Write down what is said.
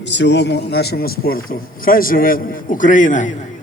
В цілому нашому спорту. Хай живе Україна!